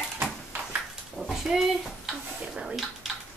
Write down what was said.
Okay. Don't forget Lily.